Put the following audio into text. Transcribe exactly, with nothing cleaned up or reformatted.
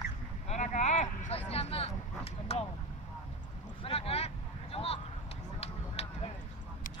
Dai raga, eh! Cambiamo.